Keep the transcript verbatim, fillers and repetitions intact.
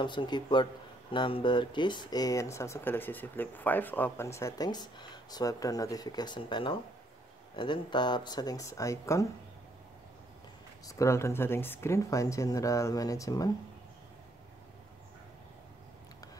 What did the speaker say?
Samsung keyboard number keys in Samsung Galaxy Z Flip five. Open settings, swipe down notification panel, and then tap settings icon. Scroll down settings screen, find general management.